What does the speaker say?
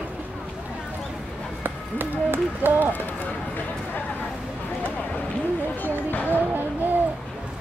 いいね、リコ。いいね、リコやね。